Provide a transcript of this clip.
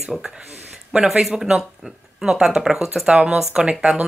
Facebook. Bueno, Facebook no, no tanto, pero justo estábamos conectando.